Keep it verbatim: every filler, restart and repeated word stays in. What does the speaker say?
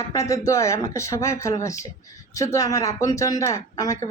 আপনাদের দোয়ায় আমাকে সবাই ভালোবাসে, শুধু আমার আপনজনরা আমাকে।